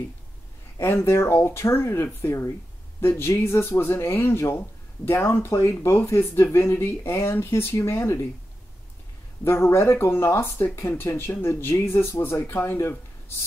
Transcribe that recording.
And their alternative theory, that Jesus was an angel, downplayed both his divinity and his humanity. The heretical Gnostic contention that Jesus was a kind of